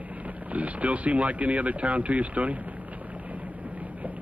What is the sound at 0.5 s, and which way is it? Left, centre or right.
Speech, right.